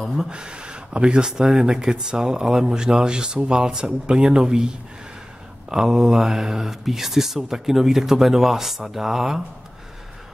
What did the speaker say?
Abych zase tady nekecal, ale možná, že jsou válce úplně nový, ale písci jsou taky noví, tak to bude nová sada.